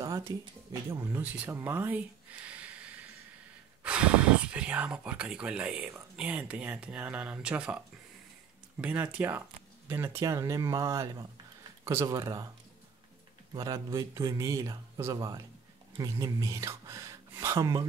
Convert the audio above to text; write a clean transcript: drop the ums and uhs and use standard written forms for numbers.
Vediamo, non si sa mai. Speriamo, porca di quella Eva. Niente, niente, no, no, no, non ce la fa. Benatia, Benatia non è male, ma cosa vorrà? Vorrà 2000, cosa vale? Nemmeno. Mamma mia.